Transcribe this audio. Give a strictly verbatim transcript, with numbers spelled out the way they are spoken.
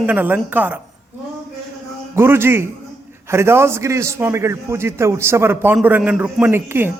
அலங்காரம். குருஜி ஹரிதாஸ்கிரி சுவாமிகள் பூஜித்த உற்சவர் பாண்டுரங்கன் ருக்மணிக்கு.